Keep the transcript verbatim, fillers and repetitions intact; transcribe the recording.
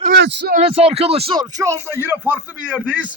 Evet, evet arkadaşlar, şu anda yine farklı bir yerdeyiz.